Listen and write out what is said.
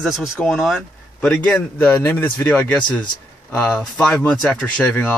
That's what's going on. But again, the name of this video, I guess, is 5 months after shaving off.